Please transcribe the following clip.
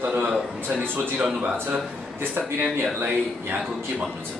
तर हुन्छ नि सोचिरहनु भएको छ, त्यस्ता बिरामीहरूलाई यहाँको के भन्नु छ?